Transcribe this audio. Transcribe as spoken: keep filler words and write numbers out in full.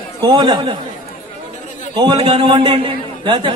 కోవెల కోవెల కానివ్వండి, లేకపోతే.